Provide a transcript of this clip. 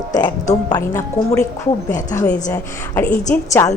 একদম পারি না, কোমরে খুব ব্যথা হয়ে যায়। আর এই যে চাল।